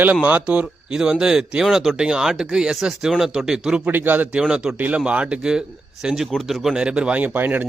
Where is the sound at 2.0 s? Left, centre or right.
Centre.